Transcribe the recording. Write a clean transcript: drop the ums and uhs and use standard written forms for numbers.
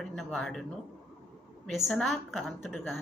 వాడును వ్యసనాక్రాంతుడుగా.